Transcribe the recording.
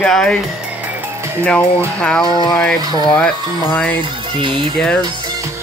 Guys know how I bought my Adidas?